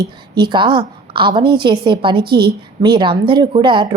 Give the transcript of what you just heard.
ఇక అవని చేసే పనికి మీరందరూ కూడా.